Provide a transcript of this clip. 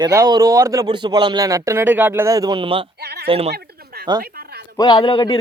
ஏதாவது ஒரு ஓரத்தில் பிடிச்சி போகலாம்ல, நட்ட நடு காட்டில் தான் இது பண்ணணுமா செய்யணுமா? ஆ போய் அதில் கட்டி.